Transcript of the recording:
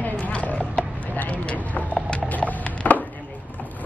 Em đi.